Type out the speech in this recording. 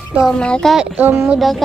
Bahwa mereka memudah.